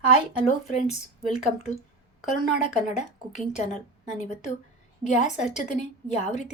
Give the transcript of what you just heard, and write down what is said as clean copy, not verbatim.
Hi, hello friends, welcome to Karunada Kannada cooking channel. ನಾನಿವತ್ತು gas ಹಚ್ಚದೇ ಯಾವ ರೀತಿ.